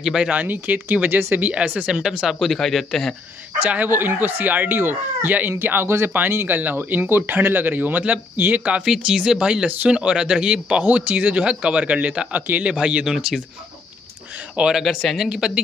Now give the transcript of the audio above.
कि भाई रानीखेत की वजह से भी ऐसे सिम्टम्स आपको दिखाई देते हैं, चाहे वो इनको CRD हो या इनकी आंखों से पानी निकलना हो, इनको ठंड लग रही हो, मतलब ये काफ़ी चीज़ें भाई लहसुन और अदरक ये बहुत चीज़ें जो है कवर कर लेता अकेले भाई ये दोनों चीज़। और अगर सहजन की पत्ती।